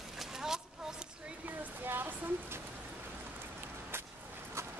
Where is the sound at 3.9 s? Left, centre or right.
Right.